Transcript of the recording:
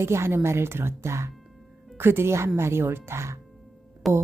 하는 말을 들었다. 그들이 한 말이 옳다.